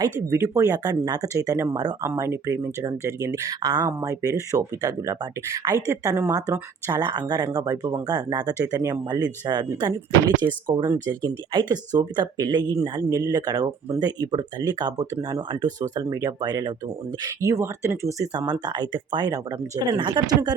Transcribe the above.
అయితే విడిపోయాక నాగ చైతన్య మరో అమ్మాయిని ప్రేమించడం జరిగింది. ఆ అమ్మాయి పేరు శోభిత ధూళిపాళ్ల. అయితే తను మాత్రం చాలా అంగరంగ వైభవంగా నాగ చైతన్య మళ్ళీ తను పెళ్లి చేసుకోవడం జరిగింది. అయితే శోభిత పెళ్ళయి 4 నెలలు గడవక ముందే ఇప్పుడు తల్లి కాబోతున్నాను అంటూ social media viral అవుతూ ఉంది. ఈ వార్తను చూసి సమంత అయితే ఫైర్ అవ్వడం జరిగింది. నాగార్జున గారు.